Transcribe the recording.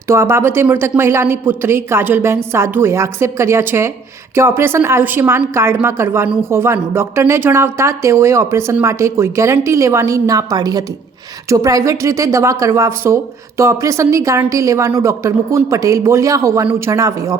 તો આ બાબતે મૃતક મહિલાની પુત્રી કાજલબેન સાધુએ આક્ષેપ કર્યા છે કે ઓપરેશન આયુષ્યમાન કાર્ડમાં કરવાનું હોવાનું ડોક્ટરને જણાવતા તેઓએ ઓપરેશન માટે કોઈ ગેરંટી લેવાની ના પાડી હતી. જો પ્રાઇવેટ રીતે દવા કરવાવશો તો ઓપરેશનની ગેરંટી લેવાનું ડોક્ટર મુકુંદ પટેલ બોલ્યા હોવાનું જણાવી.